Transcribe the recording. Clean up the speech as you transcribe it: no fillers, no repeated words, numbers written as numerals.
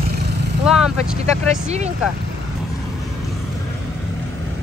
Лампочки, так красивенько.